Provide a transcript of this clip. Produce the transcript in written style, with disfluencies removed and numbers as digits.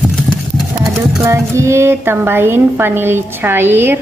Kita aduk lagi, tambahin vanili cair.